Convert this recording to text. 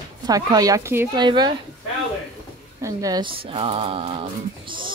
Takoyaki flavor. And there's